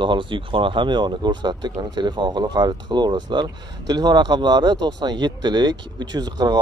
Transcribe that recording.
Xudo xohlasa, yukxona hamma yoqni ko'rsatdik. Mana telefon qilib xarid qilaverasizlar. Telefon raqamlari 97lik 346.